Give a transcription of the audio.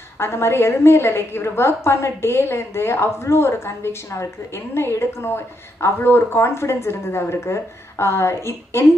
அந்த மாதிரி எதுவுமே இல்லை. லைக் இவர் ஒர்க் பண்ண டேலேருந்து அவ்வளோ ஒரு கன்விக்ஷன் அவருக்கு, என்ன எடுக்கணும் அவ்வளோ ஒரு கான்ஃபிடென்ஸ் இருந்தது அவருக்கு. எந்த